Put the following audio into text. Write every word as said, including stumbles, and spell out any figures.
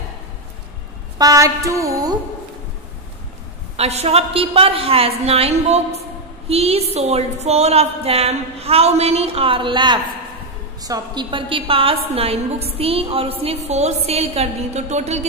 Part two. A shopkeeper has nine books. He sold four of them. How many are left? Shopkeeper के पास nine books थी और उसने four cell कर दी, तो total.